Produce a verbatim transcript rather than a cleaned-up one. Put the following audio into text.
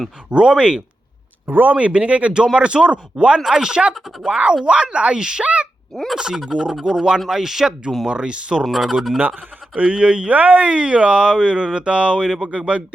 Romy. Romy, binigay kay Joe Marisur. One eye shot. Wow, one eye shot. Mm, si Gurgur one eye shot. Joe Marisur na good na. Ay, ay, ay. Grabe na natawa ni pagkagbag.